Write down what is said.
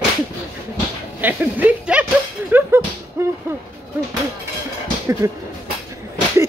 Hendrik jatuh.